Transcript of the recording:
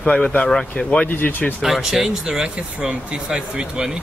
Play with that racket. Why did you choose the racket? I changed the racket from T5 320.